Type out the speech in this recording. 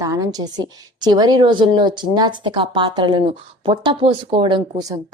దానం చేసి చివరి రోజుల్లో చిన్నా చితకా పాత్రలను పొట్టపోసుకోవడం కోసం.